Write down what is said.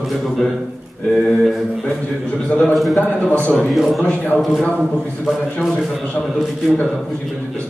Do tego, żeby zadawać pytania Tomasowi odnośnie autografu, podpisywania książek. Zapraszamy do Pikiełka, tam później będzie też.